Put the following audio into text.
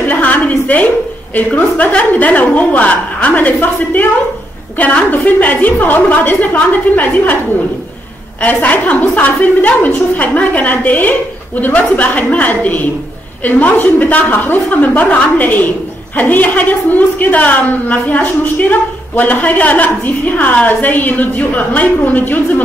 شكلها عامل إزاي. ال gross pattern ده لو هو عمل الفحص بتاعه وكان عنده فيلم قديم، فهقول له بعد اذنك لو عندك فيلم قديم هاتهولي. ساعتها نبص على الفيلم ده ونشوف حجمها كان قد إيه ودلوقتي بقى حجمها قد إيه. ال margin بتاعها، حروفها من بره عامله إيه، هل هي حاجة سموث كده ما فيهاش مشكلة، ولا حاجة لا دي فيها زي micro nodules.